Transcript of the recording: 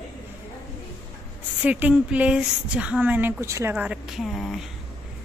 Sitting place जहाँ मैंने कुछ लगा रखे हैं।